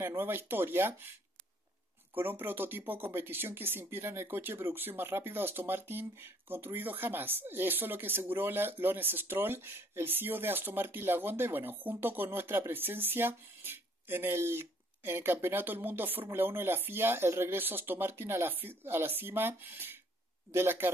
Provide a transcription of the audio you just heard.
Nueva historia con un prototipo de competición que se inspira en el coche de producción más rápido de Aston Martin construido jamás. Eso es lo que aseguró Lawrence Stroll, el CEO de Aston Martin Lagonda. Y bueno, junto con nuestra presencia en el Campeonato del Mundo Fórmula 1 de la FIA, el regreso a Aston Martin a la cima de las carreras.